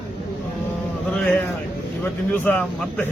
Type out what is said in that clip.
ಅದರಲ್ಲಿ ಇವತ್ತಿನ ದಿವಸ ಮತ್ತೆ.